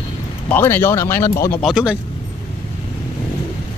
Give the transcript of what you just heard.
Bỏ cái này vô nè, mang lên bộ một bộ trước đi.